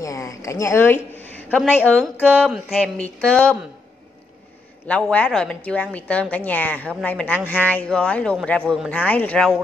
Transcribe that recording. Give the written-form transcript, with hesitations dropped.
Cả nhà ơi, hôm nay ớn cơm thèm mì tôm. Lâu quá rồi mình chưa ăn mì tôm cả nhà. Hôm nay mình ăn hai gói luôn, mình ra vườn mình hái rau.